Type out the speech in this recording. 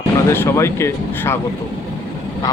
আপনাদের সবাইকে স্বাগত।